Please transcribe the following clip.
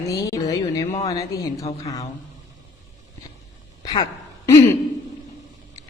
นี้เหลืออยู่ในหม้อนะที่เห็นขาวๆ ผัก